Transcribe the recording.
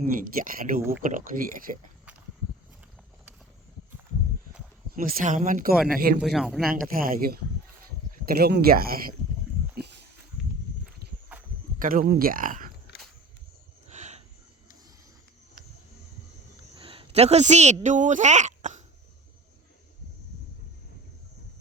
ยาดูกระดอกกระเดียแท้ เมื่อ 3 วันก่อนน่ะ เห็นพี่น้องนางก็ถ่ายอยู่ กะลงยา กะลงยา เจ้าคือสีดดูแท้